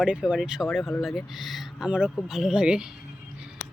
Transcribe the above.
Favourite, সবারই ভালো লাগে, আমারও খুব ভালো লাগে।